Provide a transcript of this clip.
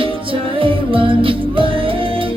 ใจหวั่นไหว